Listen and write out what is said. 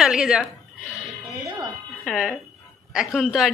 চালিয়ে যা। হ্যাঁ, এখন তো আর।